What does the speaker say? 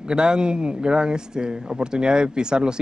Gran, gran oportunidad de pisar los